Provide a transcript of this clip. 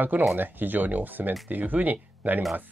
だくのをね、非常にお勧めっていう風になります。